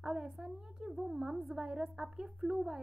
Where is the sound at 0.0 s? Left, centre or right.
Centre.